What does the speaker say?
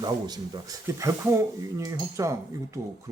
나오고 있습니다. 이 발코니 확장 이것도.